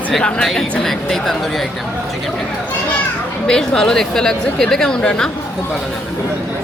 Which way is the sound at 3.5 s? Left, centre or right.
Centre.